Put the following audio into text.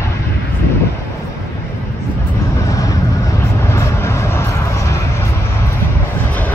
(no speech)